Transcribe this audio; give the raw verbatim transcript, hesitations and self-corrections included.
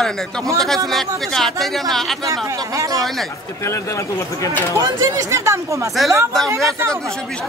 তখন তো খাইছিল এক টাকা আটাই না আটা না, তখন তো হয় নাই। তেলের দাম এত বাড়ছে কেন? কোন জিনিসটার দাম কম আছে? তেলের দাম হয়েছে দুইশো বিশ।